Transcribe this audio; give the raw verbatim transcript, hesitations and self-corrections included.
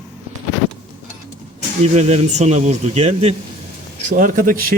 İbrelerim sona vurdu geldi. Şu arkadaki şey.